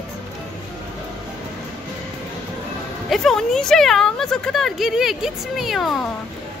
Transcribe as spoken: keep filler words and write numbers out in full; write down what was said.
Efe o ninja'yı almaz, o kadar geriye gitmiyor.